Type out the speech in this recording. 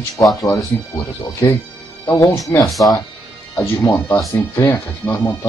24 horas em curas, ok? Então vamos começar a desmontar essa encrenca que nós montamos.